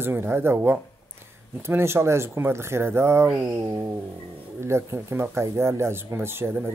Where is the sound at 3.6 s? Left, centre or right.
Right.